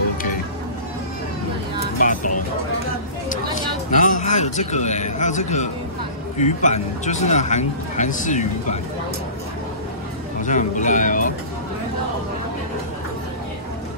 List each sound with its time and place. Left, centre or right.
2.0 s vehicle: left
3.3 s a sound: left
6.3 s a man's voice: left
10.4 s a man's voice: left